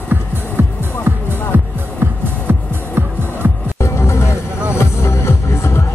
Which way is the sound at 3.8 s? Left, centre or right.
Left.